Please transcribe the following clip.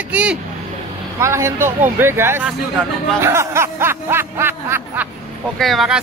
Iki malah entuk ngombe, guys. Makasih udah numpang. Oke, makasih.